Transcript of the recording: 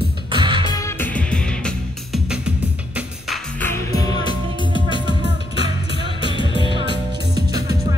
Hey, we want the universal health care deal, and we want Kissinger to try.